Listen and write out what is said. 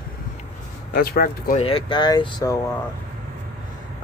That's practically it, guys. So,